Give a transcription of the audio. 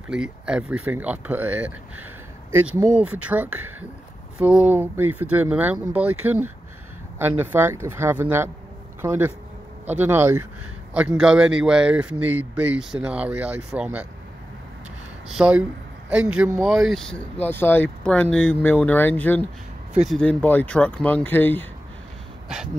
Everything I put at it. It's more of a truck for me for doing my mountain biking, and the fact of having that kind of, I don't know, I can go anywhere if need be scenario from it. So engine wise, like I say, brand new Milner engine fitted in by Truck Monkey.